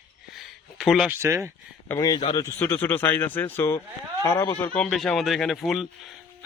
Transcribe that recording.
ফুল আসছে এবং এই আরো ছোট ছোট সাইজ আছে। সো সারা বছর কম বেশি আমাদের এখানে ফুল।